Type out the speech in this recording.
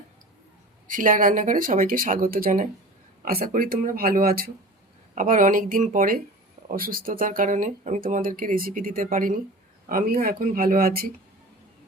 শিলার রান্নাঘরে সবাইকে স্বাগত জানাই। আশা করি তোমরা ভালো আছো। আবার অনেক দিন পরে অসুস্থতার কারণে আমি তোমাদেরকে রেসিপি দিতে পারিনি। আমিও এখন ভালো আছি।